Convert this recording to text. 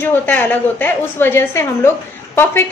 जो होता है अलग होता है, उस वजह से हम लोग परफेक्ट।